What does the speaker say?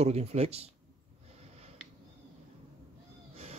Din flex.